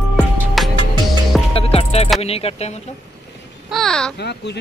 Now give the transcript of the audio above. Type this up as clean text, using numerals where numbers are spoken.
कभी कटता है कभी नहीं कटता है, मतलब। हाँ। हाँ, कुछ।